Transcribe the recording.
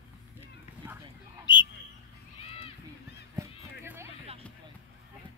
Keep swinging. 1, 2, play. Play.